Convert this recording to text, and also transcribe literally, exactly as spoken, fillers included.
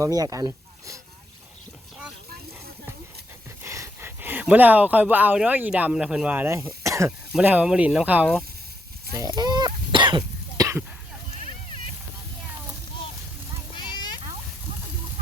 เมียกัน บ่แล้วคอยบ่เอาเด้ออีดำนะเพิ่นว่าได้ บ่แล้วมาลิ้นน้ำเขา แซ่บ